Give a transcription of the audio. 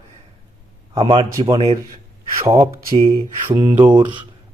আমার জীবনের সবচেয়ে সুন্দর।